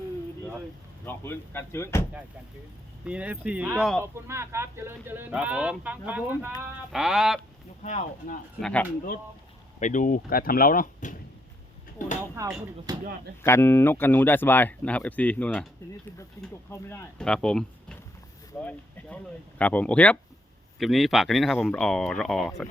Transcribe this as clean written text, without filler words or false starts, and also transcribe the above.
ดีเลย รองพื้นกันชื้น ใช่กันชื้น นี่นะ FC ก็ ขอบคุณมากครับ เจริญเจริญ ครับผม ปังปังครับ ครับ ยกข้าวนะ นะครับ รถ ไปดูการทำเล้าเนาะ โอ้เราข้าวพุ่นก็สุดยอดเลย กันนกกันหนูได้สบายนะครับ FC นู่นนะ ทีนี้สิแบบจิ้งจกเข้าไม่ได้ ครับผม เดี๋ยวเลย ครับผม โอเคครับคลิปนี้ฝากกันนี้นะครับผมรอรอสวัสดี